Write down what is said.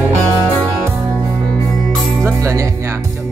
Rất là nhẹ nhàng.